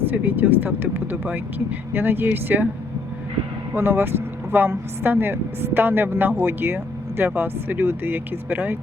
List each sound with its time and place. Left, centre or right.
0.1 s speech: right
3.8 s speech: right